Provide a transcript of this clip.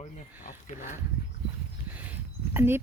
Bäume abgelagert. อันนี้